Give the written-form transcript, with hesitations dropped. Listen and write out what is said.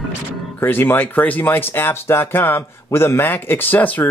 Crazy Mike, CrazyMikesApps.com with a Mac accessory